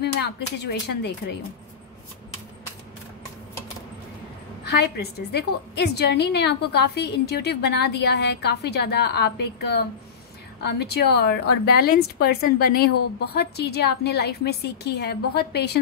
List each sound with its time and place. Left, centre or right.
0.0 s speech: left
4.6 s a woman's voice: left